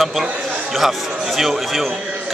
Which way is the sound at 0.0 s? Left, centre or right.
Centre.